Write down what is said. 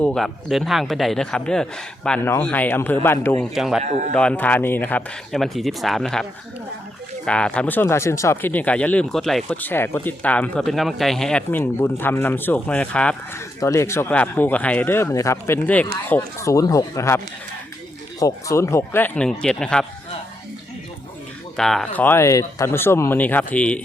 กับเดินทางไปได้นะครับเด้อบ้านหน้องไฮอำเภอบ้านดุงจังหวัดอุดรธานีนะครับในวันที่ 13 นะครับ กาท่านผู้ชมถ้าชื่นชอบคลิปนี้ก็อย่าลืมกดไลค์กดแชร์กดติดตาม เพื่อเป็นกำลังใจให้แอดมินบุญธรรมนำโชคด้วยนะครับ ตัวเลขโชคลาภปูกับไฮเดอร์นะครับเป็นเลข 606 นะครับ 606 และ 17 นะครับ ก็ขอให้ท่านผู้ชมวันนี้ครับที่